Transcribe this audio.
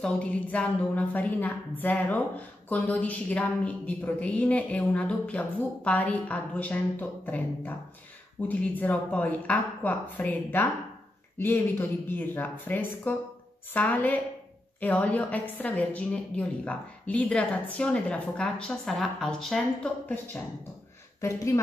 Sto utilizzando una farina 0 con 12 grammi di proteine e una W pari a 230. Utilizzerò poi acqua fredda, lievito di birra fresco, sale e olio extravergine di oliva. L'idratazione della focaccia sarà al 100%. Per prima